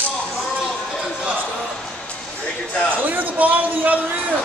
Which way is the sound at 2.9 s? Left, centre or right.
Right.